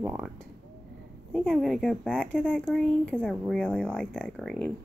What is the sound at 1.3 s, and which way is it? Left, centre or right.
Speech, centre.